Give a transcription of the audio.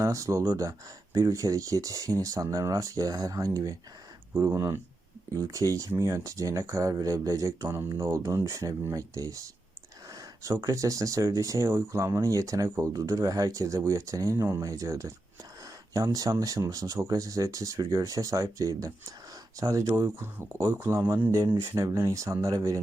Nasıl olur da bir ülkedeki yetişkin insanların rastgele herhangi bir grubunun ülkeyi kimin yöneteceğine karar verebilecek donanımda olduğunu düşünebilmekteyiz? Sokrates'in söylediği şey oy kullanmanın yetenek olduğudur ve herkeste bu yeteneğin olmayacağıdır. Yanlış anlaşılmasın, Sokrates elitist bir görüşe sahip değildi. Sadece oy kullanmanın derin düşünebilen insanlara verilmesi.